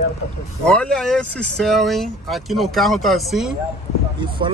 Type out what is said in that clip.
Olha esse céu, hein? Aqui no carro tá assim e fora.